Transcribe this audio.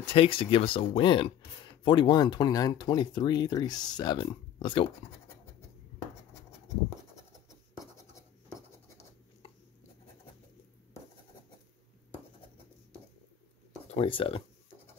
It takes to give us a win. 41, 29, 23, 37. Let's go. 27.